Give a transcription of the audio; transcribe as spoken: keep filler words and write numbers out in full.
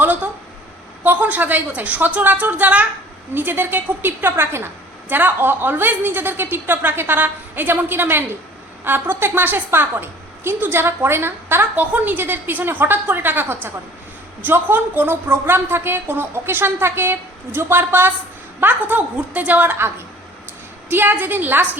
বলো তো কখন সাজাই গোছাই? সচরাচর যারা নিজেদেরকে খুব টিপটপ রাখে না, যারা অলওয়েজ নিজেদেরকে টিপটপ রাখে, তারা এই যেমন কিনা ম্যান্ডি প্রত্যেক মাসে স্পা করে, কিন্তু যারা করে না তারা কখন নিজেদের পিছনে হঠাৎ করে টাকা খরচা করে? যখন কোনো প্রোগ্রাম থাকে, কোনো ওকেশন থাকে, পুজো পারপাস বা কোথাও ঘুরতে যাওয়ার আগে। টিয়া যেদিন লাস্ট।